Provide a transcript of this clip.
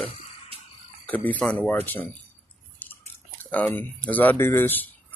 Could be fun to watch. And as I do this,